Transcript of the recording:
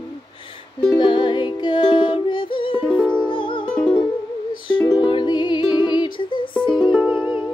Like a river flows surely to the sea.